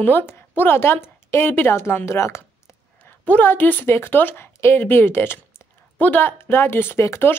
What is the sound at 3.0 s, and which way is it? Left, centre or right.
A woman's voice, left.